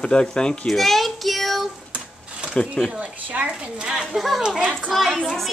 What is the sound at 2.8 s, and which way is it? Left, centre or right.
Speech, left.